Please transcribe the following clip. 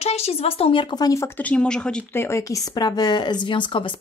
Części z Was to umiarkowanie faktycznie może chodzić tutaj o jakieś sprawy związkowe.